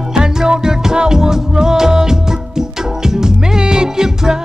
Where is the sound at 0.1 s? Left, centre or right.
Centre.